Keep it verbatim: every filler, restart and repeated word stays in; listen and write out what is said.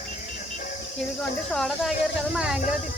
ఇదిగోండి, సోడా తాగారు కదా మా యాంకర్.